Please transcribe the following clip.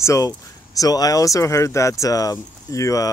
So I also heard that you